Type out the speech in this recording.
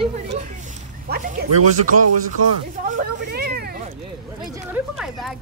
Wait, where's the car? Where's the car? It's all the way over there. Wait, Jay, let me put my bag.